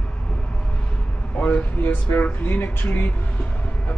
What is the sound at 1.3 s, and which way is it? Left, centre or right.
Speech, left.